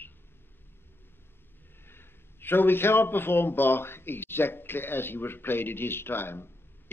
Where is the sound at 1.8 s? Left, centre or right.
Left.